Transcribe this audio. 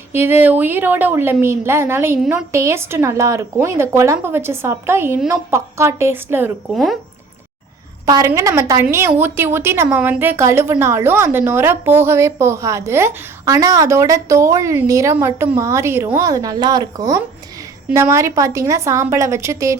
இது உயிரோடு உள்ள மீனில், அதனால் இன்னும் டேஸ்ட்டு நல்லாயிருக்கும். இந்த குழம்பு வச்சு சாப்பிட்டா இன்னும் பக்கா டேஸ்ட்டில் இருக்கும். பாருங்கள், நம்ம தண்ணியை ஊற்றி ஊற்றி நம்ம வந்து கழுவுனாலும் அந்த நுரை போகவே போகாது. ஆனால் அதோட தோல் நிறம் மட்டும் மாறிடும், அது நல்லாயிருக்கும். இந்த மாதிரி பார்த்திங்கன்னா சாம்பலை வச்சு தேய்ச்சி.